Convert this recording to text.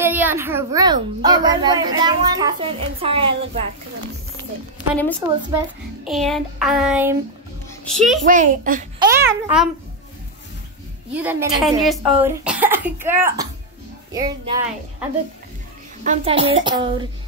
Video in her room. You Oh, by the way, my remember that name is one? Catherine, and sorry I look back because I'm sick. My name is Elizabeth, and I'm... She's wait. And I'm you the manager. 10 years old. Girl, you're 9. I'm 10 years old.